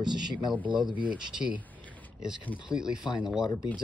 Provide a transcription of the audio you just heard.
The sheet metal below the VHT is completely fine. The water beads